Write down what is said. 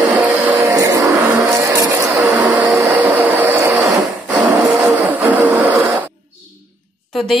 तो।